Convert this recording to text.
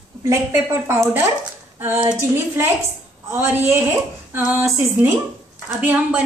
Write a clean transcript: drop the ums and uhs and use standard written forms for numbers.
Black pepper powder, chilli flakes और ये है सीजनिंग। अभी हम।